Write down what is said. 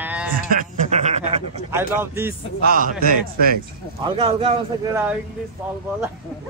I love this. Ah, thanks, thanks. हल्का हल्का आउँछ केटा इङ्ग्लिस अलबल।